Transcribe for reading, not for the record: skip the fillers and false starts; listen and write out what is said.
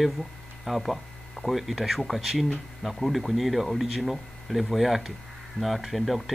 Level hapa, kwa hiyo itashuka chini na kurudi kwenye ile original level yake, na tutaendelea.